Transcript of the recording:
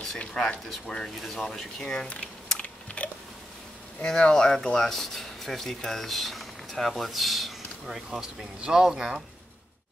The same practice where you dissolve as you can. And I'll add the last 50 because the tablet's very close to being dissolved now.